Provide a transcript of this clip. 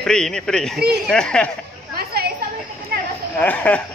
Free, ini free. Free. Masuk esok boleh terkenal masuk.